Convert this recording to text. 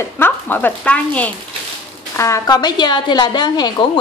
Bịch móc, mỗi bịch 3.000. Còn bây giờ thì là đơn hàng của Nguyễn.